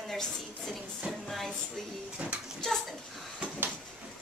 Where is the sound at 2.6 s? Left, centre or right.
Centre.